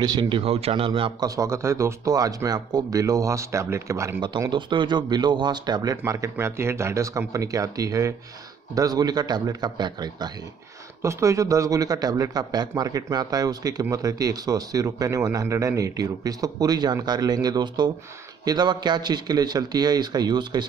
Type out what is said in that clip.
Medicine review channel में आपका स्वागत है। दोस्तों आज मैं आपको बिलोवास टैबलेट के बारे में बताऊं। दोस्तों ये जो बिलोवास टैबलेट मार्केट में आती है, जाइडस कंपनी की आती है, 10 गोली का टैबलेट का पैक रहता है। दोस्तों ये जो 10 गोली का टैबलेट का पैक मार्केट में आता है उसकी कीमत रहती है 180 रुपये यानी 180 रुपीज़। तो पूरी जानकारी लेंगे दोस्तों, ये दवा क्या चीज़ के लिए चलती है, इसका यूज़ कैसे।